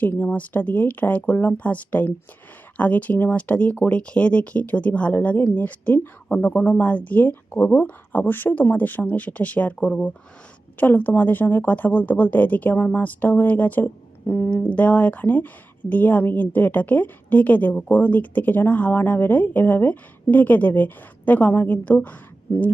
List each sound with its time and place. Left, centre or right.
0.0 s a woman's voice: left
14.5 s a woman's voice: centre